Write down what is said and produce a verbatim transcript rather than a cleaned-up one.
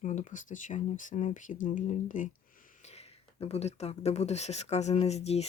Водопостачання, все необхідне для людей. Да буде так, да буде все сказане здійснено.